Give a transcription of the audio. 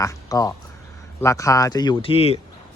ก็ ราคาจะอยู่ที่